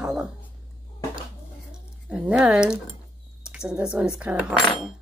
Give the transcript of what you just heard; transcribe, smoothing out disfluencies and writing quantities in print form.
Hollow. And then, since this one is kind of hollow,